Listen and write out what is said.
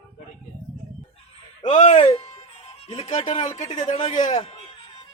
ಓಯ್, ಇಲ್ಲಿ ಕಟ್ಟನ ಅಲ್ಲಿ ಕಟ್ಟಿದೆ ತಣಗೆ.